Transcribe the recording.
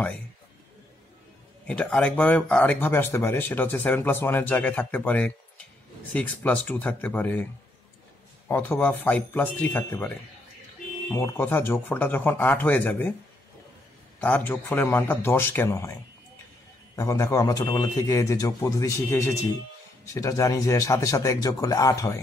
হয়? এটা আরেকভাবে আসতে পারে, সেটা হচ্ছে 7 প্লাস 1-এর জায়গায় থাকতে পারে 6 প্লাস 2 থাকতে পারে, অথবা 5 প্লাস 3 থাকতে পারে। মোট কথা, যোগফলটা যখন 8 হয়ে যাবে তার যোগফলের মানটা 10 কেন হয়? এখন দেখো, আমরা ছোটবেলা থেকে যে যোগ পদ্ধতি শিখে এসেছি সেটা জানি যে সাথে সাথে এক যোগ করলে 8 হয়।